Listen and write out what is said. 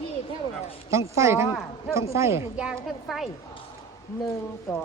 ทั้งไฟทั้งไฟ ทุกอย่างทั้งไฟ หนึ่งสอง